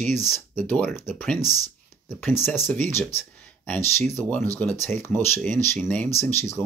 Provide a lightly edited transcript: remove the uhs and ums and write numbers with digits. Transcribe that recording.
She's the daughter, the prince, the princess of Egypt. And she's the one who's going to take Moshe in. She names him. She's going